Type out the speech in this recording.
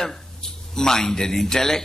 Mind and intellect.